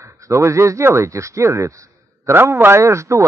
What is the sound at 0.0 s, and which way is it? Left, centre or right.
Speech, right.